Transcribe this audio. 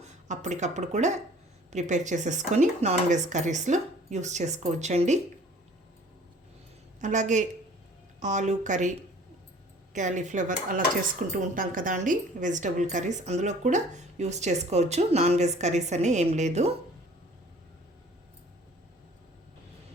అప్పటికప్పుడు కూడా ప్రిపేర్ చేసేసుకొని నాన్ వెజ్ కర్రీస్లో యూస్ చేసుకోవచ్చండి. అలాగే ఆలు కర్రీ, క్యాలీఫ్లవర్ అలా చేసుకుంటూ ఉంటాం కదా అండి వెజిటబుల్ కర్రీస్, అందులో కూడా యూస్ చేసుకోవచ్చు. Non veg curries అని ఏం లేదు.